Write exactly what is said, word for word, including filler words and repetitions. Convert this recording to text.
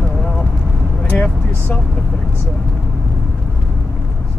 Well, I'm gonna have to do something to fix it.